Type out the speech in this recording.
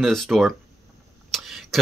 The store.